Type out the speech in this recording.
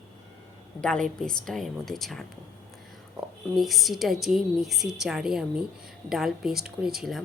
ডালের পেস্টটা এর মধ্যে ছাড়বো। মিক্সিটা, যেই মিক্সির জারে আমি ডাল পেস্ট করেছিলাম।